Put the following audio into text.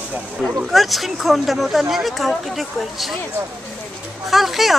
კვერცხი მქონდა მოტანილი, გავყიდე კვერცხი. ხალხი.